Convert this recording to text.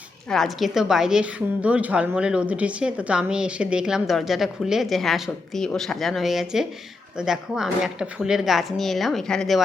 আর আজকে তো বাইরে সুন্দর ঝলমলে রোদ উঠেছে, তো আমি এসে দেখলাম দরজাটা খুলে যে হ্যাঁ সত্যি ও সাজানো হয়ে গেছে। তো দেখো আমি একটা ফুলের গাছ নিয়ে এলাম, এখানে দেওয়া।